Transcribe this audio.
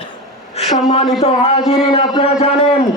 সম্মানিত হাজিরিন, আপনারা জানেন।